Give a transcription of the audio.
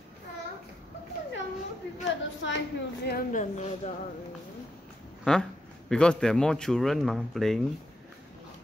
How come there are more people at the Science Museum than the Darwin? Huh? Because there are more children ma playing.